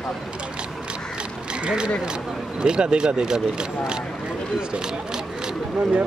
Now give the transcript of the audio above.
देखा देखा देखा देखा।